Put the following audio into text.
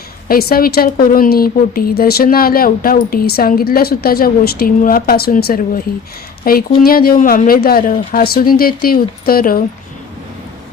ऐसा विचार करोनी पोटी दर्शना आल्या उठाउटी, सांगितल्या सुताच्या गोष्टी मुळापासून सर्वही. ऐकून या देव मामलेदार हासून देते उत्तर.